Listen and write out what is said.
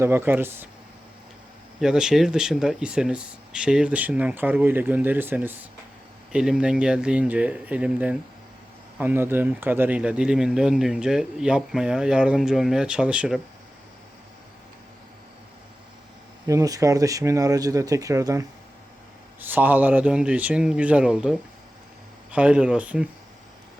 Bakarız. Ya da şehir dışında iseniz, şehir dışından kargo ile gönderirseniz elimden geldiğince, elimden anladığım kadarıyla, dilimin döndüğünce yapmaya, yardımcı olmaya çalışırım. Yunus kardeşimin aracı da tekrardan sahalara döndüğü için güzel oldu. Hayırlı olsun.